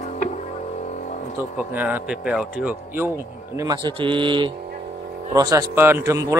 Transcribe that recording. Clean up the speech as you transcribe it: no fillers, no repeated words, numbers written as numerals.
Untuk boxnya BP Audio. Yung, ini masih di proses pendempulan.